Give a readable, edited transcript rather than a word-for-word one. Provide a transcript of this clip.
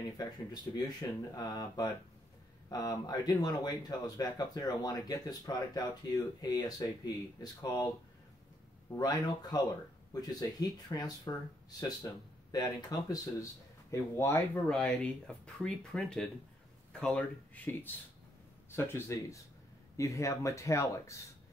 Manufacturing distribution, but I didn't want to wait until I was back up there. I want to get this product out to you ASAP. It's called RhinoColor, which is a heat transfer system that encompasses a wide variety of pre-printed colored sheets, such as these. You have metallics.